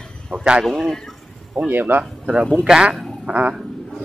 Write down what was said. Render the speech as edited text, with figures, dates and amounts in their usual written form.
Đồ chay cũng nhiều đó, rồi bún cá.